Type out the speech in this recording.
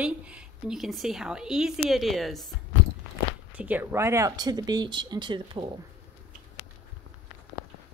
And you can see how easy it is to get right out to the beach and to the pool.